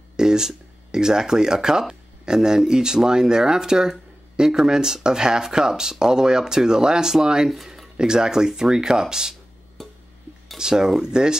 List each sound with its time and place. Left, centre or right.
0.1 s speech: centre
8.0 s speech: centre
9.8 s a sound: centre
10.6 s speech: centre